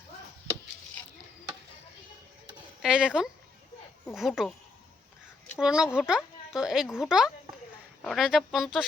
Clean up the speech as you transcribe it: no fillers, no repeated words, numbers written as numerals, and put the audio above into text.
এই দেখুন ঘুঁটো, পুরনো ঘুঁটো। তো এই ঘুঁটো ওটা হচ্ছে 50।